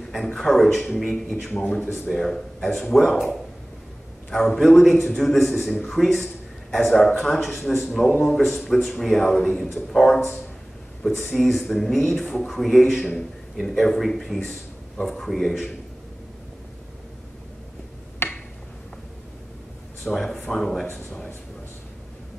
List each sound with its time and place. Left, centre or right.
0.2 s a man's voice: centre
4.3 s a man's voice: centre
7.1 s speech: centre
7.3 s a man's voice: centre
11.3 s a man's voice: centre
18.2 s a sound: left
20.1 s speech: centre
20.8 s speech: left